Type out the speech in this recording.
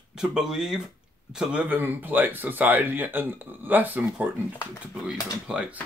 to believe to live in polite society and less important to believe in polite